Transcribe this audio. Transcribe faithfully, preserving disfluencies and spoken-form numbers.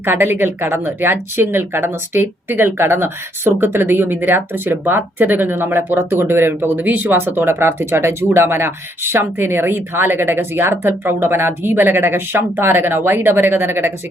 കടലുകൾ കടന്ന്, രാജ്യങ്ങൾ കടന്ന്, സ്റ്റേറ്റുകൾ കടന്ന് സ്വർഗത്തിലെ ദൈവം ഇന്ന് രാത്രി ചില ബാധ്യതകളിൽ നിന്ന് നമ്മളെ പുറത്തു കൊണ്ടുവരാൻ പോകുന്നു. വിശ്വാസത്തോടെ പ്രാർത്ഥിച്ചാട്ടെ. ജൂഡാമന ശംതേനെ റീധാലഘടകസി അർത്ഥൽ പ്രൗഢപന ദീപലഘടക ശംതാരകന വൈഡപരകധന ഘടകസി.